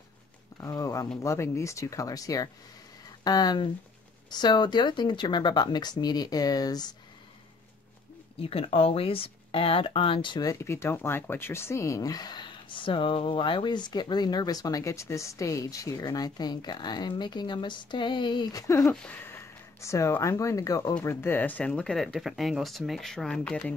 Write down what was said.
Oh, I'm loving these two colors here. So the other thing to remember about mixed media is you can always add on to it if you don't like what you're seeing. So I always get really nervous when I get to this stage here and I think I'm making a mistake. So I'm going to go over this and look at it at different angles to make sure I'm getting